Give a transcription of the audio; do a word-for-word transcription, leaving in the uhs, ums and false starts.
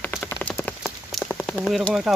তবু এরকম একটা।